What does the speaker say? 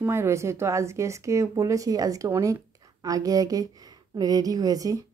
সময় রয়েছে। তো আজকে বলেছি, আজকে অনেক আগে আগে রেডি হয়েছি।